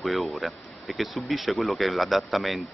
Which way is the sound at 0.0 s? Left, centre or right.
Centre.